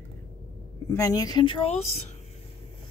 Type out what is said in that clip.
Venue controls.